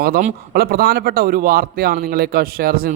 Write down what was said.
സ്വാഗതം. വളരെ പ്രധാനപ്പെട്ട ഒരു വാർത്തയാണ് നിങ്ങളിലേക്ക് ഷെയർ ചെയ്യുന്നത്.